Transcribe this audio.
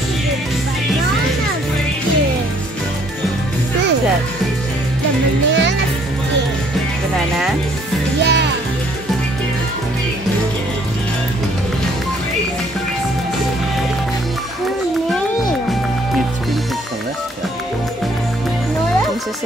Banana skin. That? The banana skin. Banana? Yeah. Her name. It's Princess Celestia. No, Princess.